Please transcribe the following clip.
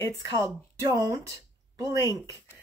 It's called Don't Blink.